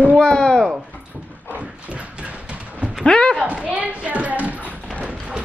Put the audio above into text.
Whoa. Oh, and show them.